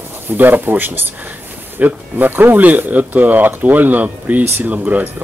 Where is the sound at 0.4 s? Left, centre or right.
Right.